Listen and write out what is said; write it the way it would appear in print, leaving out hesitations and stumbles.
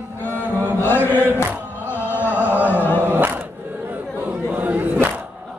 करो बरपा।